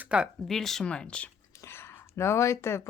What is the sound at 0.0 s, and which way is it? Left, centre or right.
Speech, right.